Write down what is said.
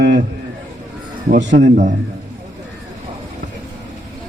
ವರ್ಷದಿಂದ.